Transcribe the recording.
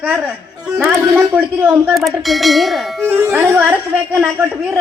Car. 4 ದಿನ ಕುಡಿತೀರಿ ಓಂಕಾರ butter filter ನೀರು. ನನಗೆ ವಾರಕ್ಕೆ ಬೇಕು ನಾಲ್ಕು ಬೀರ್.